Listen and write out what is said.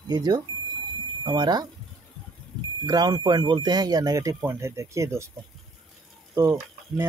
ये जो हमारा ग्राउंड पॉइंट बोलते हैं या नेगेटिव पॉइंट है। देखिए दोस्तों, तो मैं।